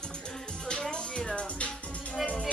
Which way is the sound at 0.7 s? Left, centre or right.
Left.